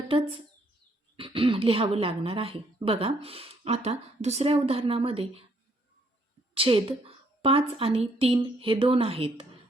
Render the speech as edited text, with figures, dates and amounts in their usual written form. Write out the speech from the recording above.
लिहावं लागणार आहे. बघा, आता दुसऱ्या उदाहरणामध्ये छेद 5 आणि 3 हे 2 आहेत.